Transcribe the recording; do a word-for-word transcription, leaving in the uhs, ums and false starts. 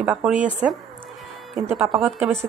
কিবা কৰি আছে, কিন্তু পাপাকতকৈ বেছি।